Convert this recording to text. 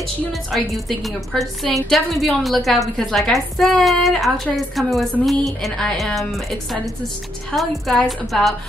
Which units are you thinking of purchasing? Definitely be on the lookout because, like I said, Outre is coming with some heat, and I am excited to tell you guys about